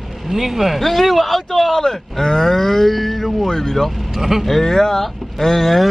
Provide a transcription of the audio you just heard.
Niet meer. Een nieuwe auto halen. Een hele mooie, Milan. Ja, een